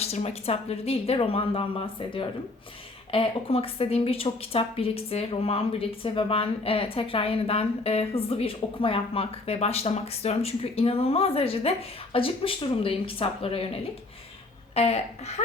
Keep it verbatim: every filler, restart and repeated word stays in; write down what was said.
Araştırma kitapları değil de romandan bahsediyorum. Ee, okumak istediğim birçok kitap birikti, roman birikti ve ben e, tekrar yeniden e, hızlı bir okuma yapmak ve başlamak istiyorum. Çünkü inanılmaz derecede acıkmış durumdayım kitaplara yönelik. E,